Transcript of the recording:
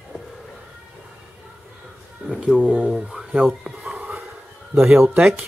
Aqui o da Realtek,